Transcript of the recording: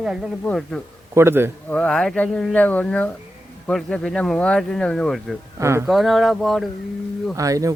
രണ്ട് ട്രിപ്പ് കൊടുത്തു. കൊടുത്ത് 1500-ന്റെ ഒന്ന് കൊടുത്ത്, പിന്നെ 3000-ന്റെ ഒന്ന് കൊടുത്തു. കൊടുക്കാനാടാ പാട്. അയ്യോ. അതിന്.